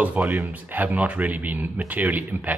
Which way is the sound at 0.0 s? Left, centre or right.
Right.